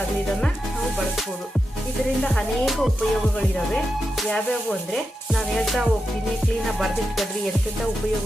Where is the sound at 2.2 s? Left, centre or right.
Centre.